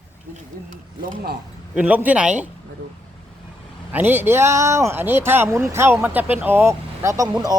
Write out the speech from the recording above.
อึนล้มเนาะ อื่นล้มที่ไหน ไม่รู้ อันนี้เดี๋ยว อันนี้ถ้าหมุนเข้ามันจะเป็นออก เราต้องหมุนออก